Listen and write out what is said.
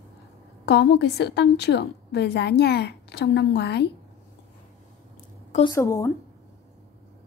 Có một cái sự tăng trưởng về giá nhà trong năm ngoái. Câu số 4.